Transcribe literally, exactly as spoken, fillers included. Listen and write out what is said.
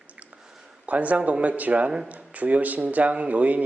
관상동맥 질환 주요 심장 요인.